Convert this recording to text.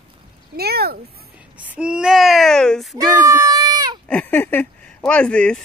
Snails. Snails. Good. What's this?